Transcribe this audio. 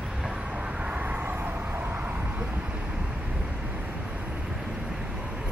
(no speech)